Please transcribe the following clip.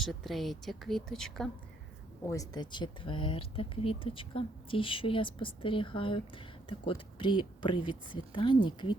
Вже третя квіточка, ось де четверта квіточка, ті, що я спостерігаю. Так от, при відцвітанні квіти.